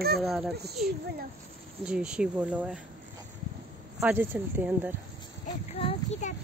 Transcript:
नजर आ रहा है कुछ जी, शी बोलो है। आज चलते हैं अंदर।